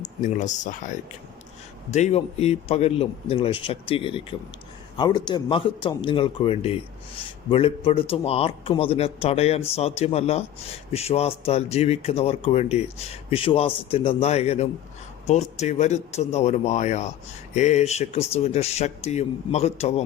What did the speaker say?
നിങ്ങളെ സഹായിക്കും. ദൈവം ഈ പകലിലും നിങ്ങളെ ശക്തീകരിക്കും. അവിടുത്തെ മഹത്വം നിങ്ങൾക്ക് വേണ്ടി വെളിപ്പെടുത്തും. ആർക്കും അതിനെ തടയാൻ സാധ്യമല്ല. വിശ്വാസത്താൽ ജീവിക്കുന്നവർക്ക് വേണ്ടി വിശ്വാസത്തിന്റെ നായകനും പൂർത്തി വരുത്തുന്നവനുമായ യേശു ക്രിസ്തുവിന്റെ ശക്തിയും മഹത്വവും.